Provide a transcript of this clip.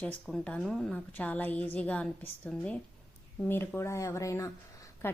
చేసుకుంటాను. నాకు చాలా ఈజీగా అనిపిస్తుంది. మీరు కూడా ఎవరైనా కట్